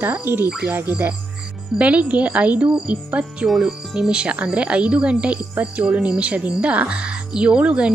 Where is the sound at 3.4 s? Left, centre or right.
Centre.